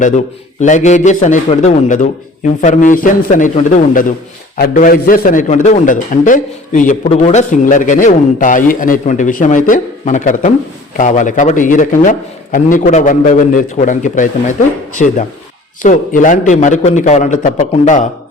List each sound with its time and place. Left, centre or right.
0.6 s a man's voice: left